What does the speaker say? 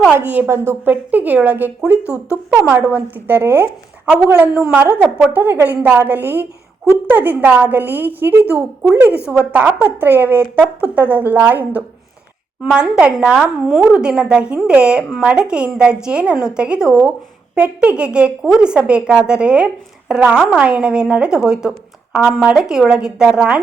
ತಾವಾಗಿಯೇ ಬಂದು ಪೆಟ್ಟಿಗೆಯೊಳಗೆ ಕುಳಿತು ತುಪ್ಪ ಮಾಡುವಂತಿದ್ದರೆ ಅವುಗಳನ್ನು ಮರದ ಪೊಟರೆಗಳಿಂದಾಗಲಿ ಹುತ್ತದಿಂದ ಆಗಲಿ ಹಿಡಿದು ಕುಳ್ಳಿರಿಸುವ ತಾಪತ್ರಯವೇ ತಪ್ಪುತ್ತದಲ್ಲ ಎಂದು. ಮಂದಣ್ಣ 3 ದಿನದ ಹಿಂದೆ ಮಡಕೆಯಿಂದ ಜೇನನ್ನು ತೆಗೆದು ಪೆಟ್ಟಿಗೆಗೆ ಕೂರಿಸಬೇಕಾದರೆ ರಾಮಾಯಣವೇ ನಡೆದು ಹೋಯಿತು. ಆ ಮಡಕೆಯೊಳಗಿದ್ದ ರಾಣಿ.